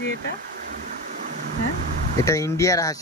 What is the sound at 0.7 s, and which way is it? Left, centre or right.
Vehicle, right.